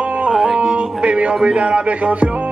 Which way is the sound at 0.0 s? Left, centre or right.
Right.